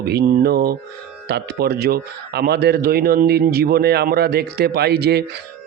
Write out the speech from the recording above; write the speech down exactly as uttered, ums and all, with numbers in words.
ভিন্ন। তাৎপর্য, আমাদের দৈনন্দিন জীবনে আমরা দেখতে পাই যে।